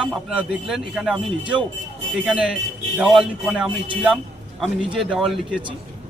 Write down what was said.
আপনারা দেখলেন, এখানে আমি নিজেও এখানে দেওয়াল লিখনে আমি ছিলাম, আমি নিজে দেওয়াল লিখেছি।